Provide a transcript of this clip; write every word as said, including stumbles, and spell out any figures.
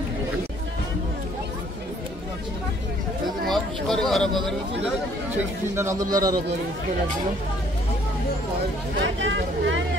Dedim abi çıkarın arabalarınızı dedim. Çekicinden alırlar arabalarınızı falan filan.